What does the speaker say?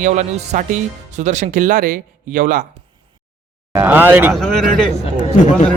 येवला न्यूजसाठी सुदर्शन खिल्लारे, येवला. सगळे रेडी.